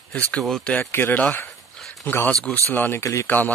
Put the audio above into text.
इसको बोलते हैं किरड़ा, घास घूस लाने के लिए काम।